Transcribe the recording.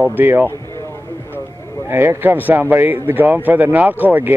Deal. And here comes somebody going for the knuckle again.